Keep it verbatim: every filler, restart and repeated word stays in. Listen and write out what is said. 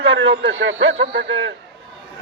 গাড়ির উদ্দেশ্যে পেছন থেকে।